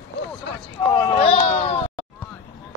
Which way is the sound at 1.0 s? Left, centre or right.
Centre.